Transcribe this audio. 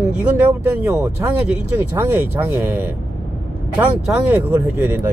이건 내가 볼 때는요, 장애죠. 일종의 장애. 장애 그걸 해줘야 된다.